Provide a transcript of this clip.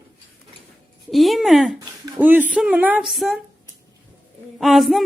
İyi mi? Uyusun mu? Ne yapsın? Ağzına.